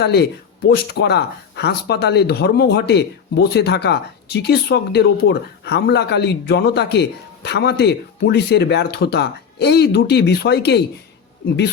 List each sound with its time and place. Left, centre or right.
0.0 s speech: left